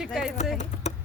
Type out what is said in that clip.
शिकायचंय.